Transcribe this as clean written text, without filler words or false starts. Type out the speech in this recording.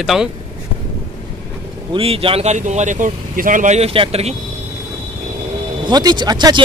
देता हूँ, पूरी जानकारी दूंगा। देखो किसान भाइयों, इस ट्रैक्टर की बहुत ही अच्छा।